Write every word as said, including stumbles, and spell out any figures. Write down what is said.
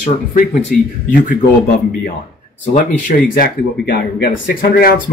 Certain frequency, you could go above and beyond. So let me show you exactly what we got here. We got a six hundred ounce.